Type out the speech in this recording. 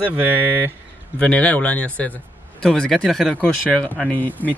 ונראה, אולי אני אעשה את זה. טוב, אז הגעתי לחדר כושר, אני.